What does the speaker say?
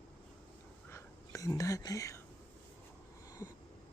ตื่นได้แล้ว